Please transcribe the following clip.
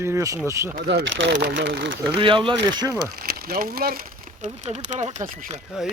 Veriyorsun nasılsa. Hadi abi sağ ol, Allah razı olsun. Öbür yavrular yaşıyor mu? Yavrular öbür tarafa kaçmışlar. Ha, iyi.